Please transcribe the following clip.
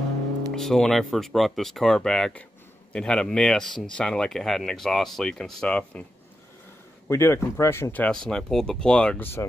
So when I first brought this car back, it had a miss and sounded like it had an exhaust leak and stuff. And we did a compression test and I pulled the plugs.